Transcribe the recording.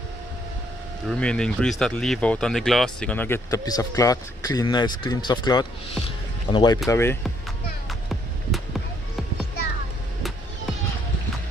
The remaining grease that leave out on the glass, you're gonna get a piece of cloth, clean, nice clean piece of cloth, and wipe it away.